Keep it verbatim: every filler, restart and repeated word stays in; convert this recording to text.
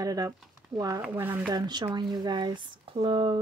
Add it up while, when I'm done showing you guys. Close.